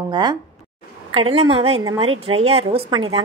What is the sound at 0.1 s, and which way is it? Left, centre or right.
A woman's voice, centre.